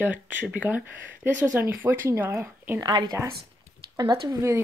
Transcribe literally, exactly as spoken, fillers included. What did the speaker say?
Dirt should be gone. This was only fourteen euro in Adidas, and that's a really